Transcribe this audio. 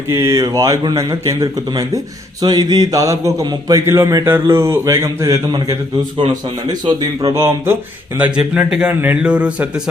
వాయుగుండంగా కేంద్రీకృతమైంది. సో ఇది దాదాపుగా ఒక 30 కిలోమీటర్లు వేగంతో ఇదైతే మనకైతే దూసుకొని వస్తుందండి. సో దీని ప్రభావంతో ఇందాక చెప్పినట్టుగా నెల్లూరు, సత్యసాయి.